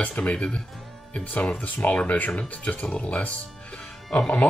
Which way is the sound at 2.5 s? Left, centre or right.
Left.